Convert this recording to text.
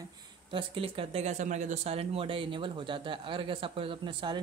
तो बस क्लिक करते गए हमारा जो साइलेंट मोड है इनेबल हो जाता है। अगर गैस आपको अपने साइलेंट।